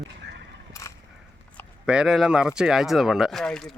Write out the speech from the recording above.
പേരയെല്ലാം നിറച്ച് കായ്ച്ചു നിൽപ്പുണ്ട്.